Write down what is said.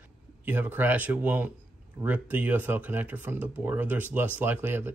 You have a crash, it won't rip the UFL connector from the board, or there's less likely of it